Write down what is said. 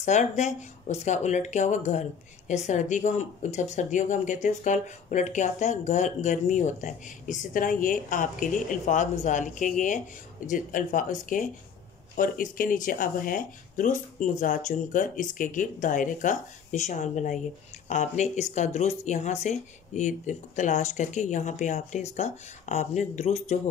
सर्द है उसका उलट क्या होगा? गर्म। या सर्दी को हम जब सर्दियों का हम कहते हैं उसका उलट क्या आता है? गर्मी होता है। इसी तरह ये आपके लिए अल्फाज मुज़ाद लिखे गए हैं अल्फाज उसके, और इसके नीचे अब है दुरुस्त मुज़ाद चुनकर इसके गिर्द दायरे का निशान बनाइए। आपने इसका दुरुस्त यहाँ से ये तलाश करके यहाँ पे आपने इसका आपने दुरुस्त जो।